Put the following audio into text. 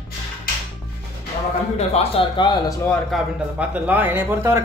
நம்ம கம்ப்யூட்டர் ஃபாஸ்ட்டாக இருக்கா இல்லை ஸ்லோவாக இருக்கா அப்படின்றத பார்த்துடலாம். என்னை பொறுத்தவரை.